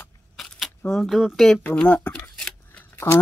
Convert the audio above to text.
ロードテープも。